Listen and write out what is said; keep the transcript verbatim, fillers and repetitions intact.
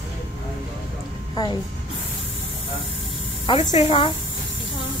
Hi. I didn't say hi.